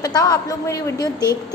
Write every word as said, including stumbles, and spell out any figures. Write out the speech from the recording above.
बताओ आप लोग मेरी वीडियो देखते।